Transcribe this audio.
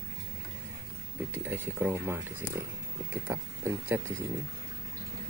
PDIC Chroma di sini. Kita pencet di sini.